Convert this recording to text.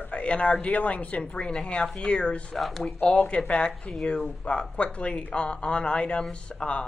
In our dealings in 3.5 years, we all get back to you quickly on items.